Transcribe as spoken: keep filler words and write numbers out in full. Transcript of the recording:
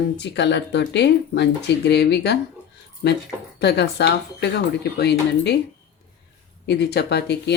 మంచి కలర్ తోటి మంచి గ్రేవీగా మెత్తగా సాఫ్ట్గా ఉడికిపోయిందండి. ఇది చపాతీకి.